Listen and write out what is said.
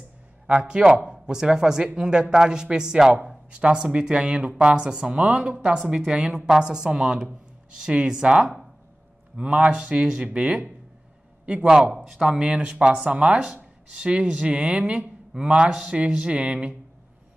Aqui, ó, você vai fazer um detalhe especial. Está subtraindo, passa somando. Está subtraindo, passa somando. XA mais X de B igual, está menos, passa mais, X de M mais X de M.